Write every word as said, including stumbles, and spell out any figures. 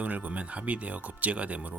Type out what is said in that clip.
을 보면 합이 되어 겁재가 되므로.